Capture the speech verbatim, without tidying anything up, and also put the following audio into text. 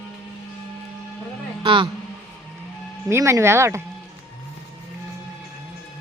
ആ മീൻ മനു വേഗം ആവട്ടെ.